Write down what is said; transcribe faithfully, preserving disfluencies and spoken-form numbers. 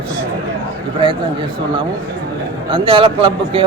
ఈ ప్రయత్నం చేస్తున్నాము. నంద్యాల క్లబ్.